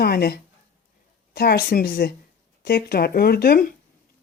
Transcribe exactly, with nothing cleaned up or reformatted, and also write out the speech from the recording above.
Tane tersimizi tekrar ördüm.